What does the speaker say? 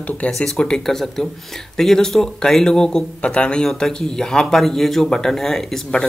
तो कैसे इसको ठीक कर सकते हो। देखिए दोस्तों, कई लोगों को पता नहीं होता कि यहाँ पर ये जो बटन है, इस बटन।